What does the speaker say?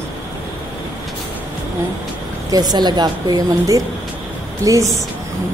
कैसा लगा आपको ये मंदिर? प्लीज़।